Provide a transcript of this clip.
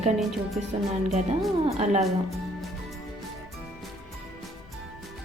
ఇక్కడ నేను చూపిస్తున్నాను కదా అలాగా.